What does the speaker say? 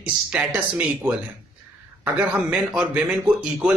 Status में equal हैं। अगर हम मेन और वेमेन को इक्वल